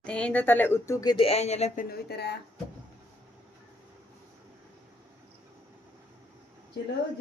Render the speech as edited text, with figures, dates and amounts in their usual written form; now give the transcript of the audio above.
ᱛᱮᱦᱮᱧ ᱫᱚ ᱛᱟᱦᱞᱮ ᱩᱛᱩ ᱜᱮᱫᱮᱜᱼᱟᱭ, ᱧᱮᱞᱮ ᱯᱮ ᱱᱩᱭ ᱛᱟᱨᱟ᱾ ᱪᱚᱞᱚ᱾